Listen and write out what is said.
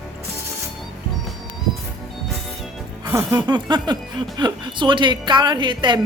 สู้ที9 นาทีเต็ม